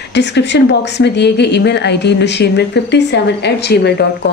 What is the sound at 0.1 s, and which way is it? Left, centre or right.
Speech, left.